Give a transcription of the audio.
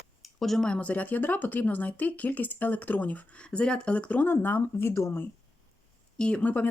Отже, маємо заряд ядра, потрібно знайти кількість електронів. Заряд електрона нам відомий. І ми пам'ятаємо,